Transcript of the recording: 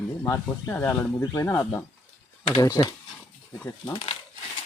మార్పు వస్తే అది అలా ముదిరిపోయిందని అర్థం. ఓకే. తెచ్చేస్తున్నాం.